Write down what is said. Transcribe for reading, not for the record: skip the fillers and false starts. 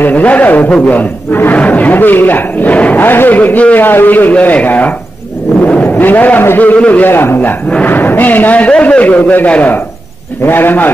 ပါဇက်ကကိုထုတ်ပြောနေမသိဘူးလား။အားစိတ်ကိုပြေပါပြီလို့ပြောတဲ့အခါရော အင်းတော့မရှိဘူးလို့ပြောတာမဟုတ်လား။အင်းဒါကိုယ်စိတ်ကိုပဲကတော့ဒကာဓမ္မ။